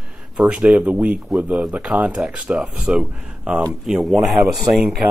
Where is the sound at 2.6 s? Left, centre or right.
Centre.